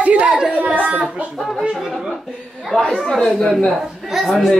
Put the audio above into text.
وحشتينا يا جنة. وحشتينا يا جنة. عاملة.